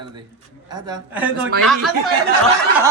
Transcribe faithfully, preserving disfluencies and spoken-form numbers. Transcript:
അതാ.